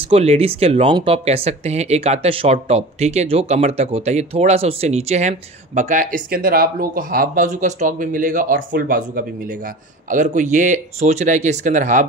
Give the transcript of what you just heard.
इसको लेडीज़ के long top कह सकते हैं। एक आता है शॉर्ट टॉप, ठीक है, जो कमर तक होता है, ये थोड़ा सा उससे नीचे है। बकाया इसके अंदर आप लोगों को हाफ बाजू का स्टॉक भी मिलेगा और फुल बाजू का भी मिलेगा। अगर कोई ये सोच रहा है कि इसके अंदर हाफ